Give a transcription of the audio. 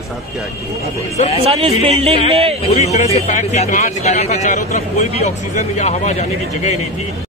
साथ क्या एक्टिविटी हो रही है। सर, इस बिल्डिंग में पूरी तरह से पैक थी, कांच लगा था चारों तरफ, कोई भी ऑक्सीजन या हवा जाने की जगह ही नहीं थी।